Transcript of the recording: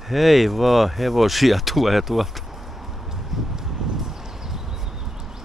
Hei vaan, hevosia tulee tuolta.